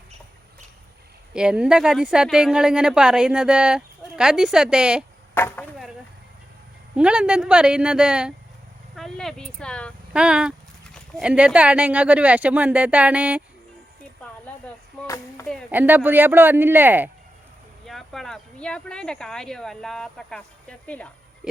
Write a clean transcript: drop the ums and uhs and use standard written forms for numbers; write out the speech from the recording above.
എന്താ കദിസാത്തെ നിങ്ങളിങ്ങനെ പറയുന്നത്? കദിസാത്തെ, നിങ്ങളെന്താ പറയുന്നത്? അല്ലേ ബീസ? ആ, എന്തേത്താണ് നിങ്ങൾക്കൊരു വിഷമം? എന്തേത്താണ്? പല വിഷമമുണ്ട്. എന്താ പുതിയാപ്പിള വന്നില്ലേ? പുയ്യാപ്പളേന്റെ കാര്യം വല്ലാത്ത കഷ്ടത്തിലാ.